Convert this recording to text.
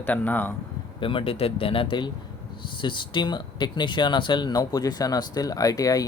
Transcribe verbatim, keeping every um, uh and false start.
त्यांना पेमेंट इथे देण्यात येईल. सिस्टीम टेक्निशियन असेल, नऊ पोझिशन असतील. I T I.